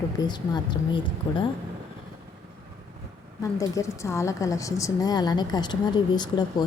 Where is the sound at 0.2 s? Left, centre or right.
Centre.